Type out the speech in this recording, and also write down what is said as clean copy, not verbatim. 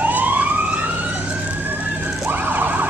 (no speech)